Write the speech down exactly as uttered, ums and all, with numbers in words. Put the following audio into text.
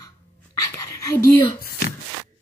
I got an idea.